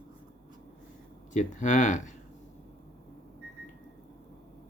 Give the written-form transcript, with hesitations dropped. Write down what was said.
75